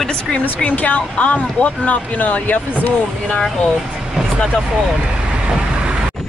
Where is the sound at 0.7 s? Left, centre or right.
Left.